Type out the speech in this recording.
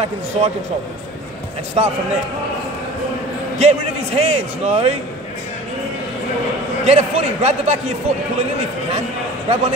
Back into side control and start from there. Get rid of his hands, no. Get a foot in, grab the back of your foot and pull it in if you can. Grab one.